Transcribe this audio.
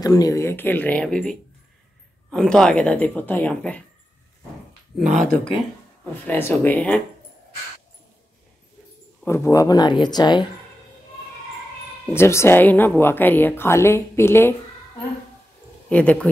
खत्म नहीं हुई है, खेल रहे हैं अभी भी। हम तो आ गए दादी पोता यहाँ पे नहा धो के और फ्रेश हो गए हैं। और बुआ बना रही है चाय। जब से आई ना बुआ कह रही है खा ले पी ले। ये देखो।